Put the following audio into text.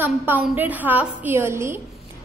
Compounded half yearly.